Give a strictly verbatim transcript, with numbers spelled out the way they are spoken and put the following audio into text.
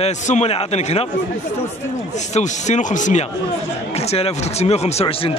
السومه اللي عاطينك هنا ستة وستين وخمسمية، ثلاثة آلاف وثلاثمية وخمسة وعشرين.